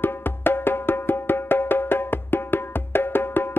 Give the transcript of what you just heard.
(no speech)